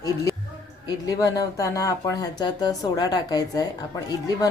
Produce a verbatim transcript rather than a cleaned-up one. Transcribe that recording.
इडली इडली बनवताना आपण ह्याच्यात सोडा टाकायचा आहे. आपण इडली बन.